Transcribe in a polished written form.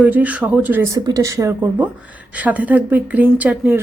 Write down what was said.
তৈরির সহজ রেসিপিটা শেয়ার করব। সাথে থাকবে গ্রিন চাটনির।